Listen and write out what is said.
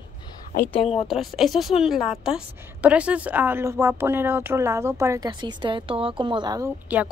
Ahí tengo otras. Estas son latas, pero esas los voy a poner a otro lado para que así esté todo acomodado. Ya.